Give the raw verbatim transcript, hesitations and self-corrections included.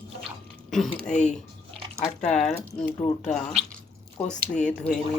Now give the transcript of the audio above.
এই আটার ডোটা কষলিয়ে ধুয়ে নিয়ে।